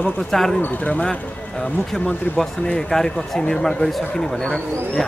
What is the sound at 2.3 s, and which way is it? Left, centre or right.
Speech, left.